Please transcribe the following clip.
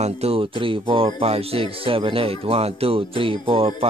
1, 2, 3, 4, 5, 6, 7, 8. 1, 2, 3, 4, 5.